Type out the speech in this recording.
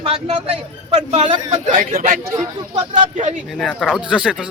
मागणार नाही, पण पालकमंत्र्यांनी त्यांची ही चूक पदरात घ्यावी. नाही, आता राहू दे, जसं आहे तसं.